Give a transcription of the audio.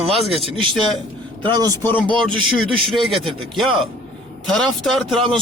Vazgeçin. İşte Trabzonspor'un borcu şuydu, şuraya getirdik. Ya taraftar Trabzonspor.